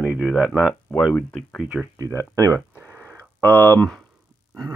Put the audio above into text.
Do that? Not why would the creature do that? Anyway.